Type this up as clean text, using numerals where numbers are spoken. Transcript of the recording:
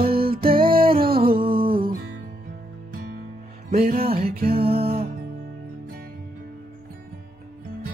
चलते रहो, मेरा है क्या।